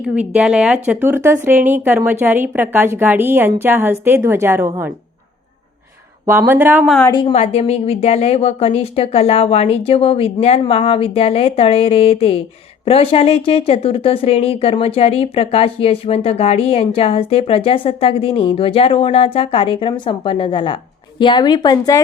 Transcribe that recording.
विद्यालयात चतुर्थ श्रेणी कर्मचारी प्रकाश घाडी यांच्या हस्ते ध्वजारोहण. वामनराव महाडिक माध्यमिक विद्यालय व कनिष्ठ कला, वाणिज्य व विज्ञान महाविद्यालय, तळेरे येथे प्रशालेचे चतुर्थ श्रेणी कर्मचारी प्रकाश यशवंत घाडी यांच्या हस्ते प्रजासत्ताक दिनी ध्वजारोहणाचा कार्यक्रम संपन्न झाला. यावेळी पंचायत.